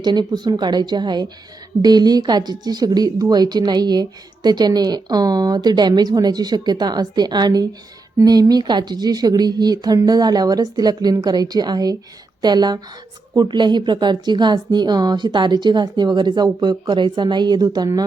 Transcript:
त्याच्याने पुसून काढायची आहे. डेली काचेची शेगडी धुवायची नाही आहे, त्याच्याने ते डॅमेज होण्याची शक्यता असते. आणि नेहमी काचेची शेगडी ही थंड झाल्यावरच तिला क्लीन करायची आहे. त्याला कुठल्याही प्रकारची घासणी, अशी तारेची घासणी वगैरेचा उपयोग करायचा नाही आहे धुताना.